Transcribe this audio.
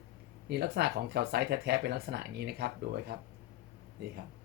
นี่ลักษณะของแคลไซต์แท้ๆเป็นลักษณะอย่างนี้นะครับ ดูไว้ครับ นี่ครับ